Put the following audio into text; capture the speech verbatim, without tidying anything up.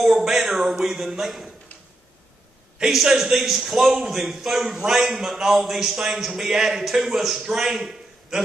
Better are we than them? He says these clothing, food, raiment, and all these things will be added to us, drink. The